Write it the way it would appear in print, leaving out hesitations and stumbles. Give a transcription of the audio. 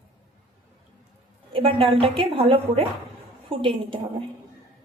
এবার ডালটাকে ভালো করে ফুটিয়ে নিতে হবে।